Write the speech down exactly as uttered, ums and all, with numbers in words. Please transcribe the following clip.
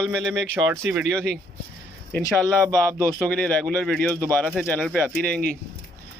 मेले में एक शॉर्ट सी वीडियो थी। इंशाअल्लाह अब आप दोस्तों के लिए रेगुलर वीडियोस दोबारा से चैनल पे आती रहेंगी।